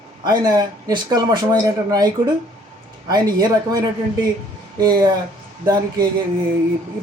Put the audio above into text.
ఆయన నిష్కల్మషమైనటువంటి నాయకుడు. ఆయన ఏ రకమైనటువంటి దానికి.